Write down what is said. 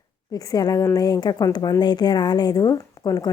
Pics ఎలాగున్నాయి. ఇంకా కొంతమంది అయితే రాలేదు. కొన్ని.